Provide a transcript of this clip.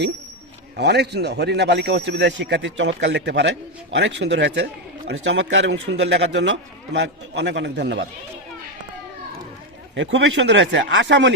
অনেক সুন্দর। হরিণা বালিকা উচ্চ বিদ্যালয়ের শিক্ষার্থী চমৎকার লিখতে পারে, অনেক সুন্দর হয়েছে, অনেক চমৎকার এবং সুন্দর লেখার জন্য তোমার অনেক অনেক ধন্যবাদ। খুবই সুন্দর হয়েছে। আশামণি।